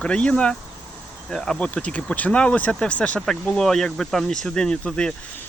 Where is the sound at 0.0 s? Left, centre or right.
Centre.